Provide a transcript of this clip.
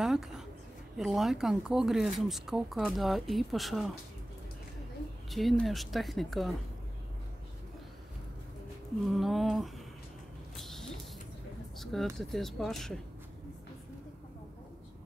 Ēka ir laikam kokgriezums kaut kādā īpašā ķīniešu tehnikā. Nu, skatieties paši.